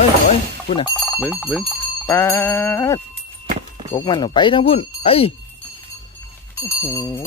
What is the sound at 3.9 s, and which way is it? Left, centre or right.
Speech, centre.